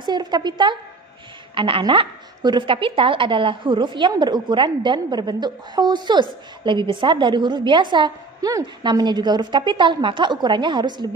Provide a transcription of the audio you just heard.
Huruf kapital? Anak-anak, huruf kapital adalah huruf yang berukuran dan berbentuk khusus, lebih besar dari huruf biasa. Namanya juga huruf kapital, maka ukurannya harus lebih